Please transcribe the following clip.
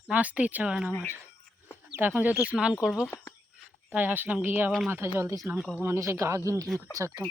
না আসতে ইচ্ছা করে না আমার। তো এখন যেহেতু স্নান করব তাই আসলাম, গিয়ে আবার মাথায় জল দিয়ে স্নান করবো, মানে সে গা ঘিন ঘিন করছে একদম।